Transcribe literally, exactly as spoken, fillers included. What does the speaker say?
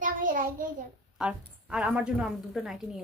আর আর আমার জন্য আমি দুটো নাইটি নিয়ে।